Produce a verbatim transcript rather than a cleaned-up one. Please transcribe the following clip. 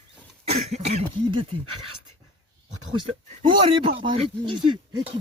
চাচা, কি দিতে? কথা কইছ না। ওরে বাবা রে, কি? এই কি?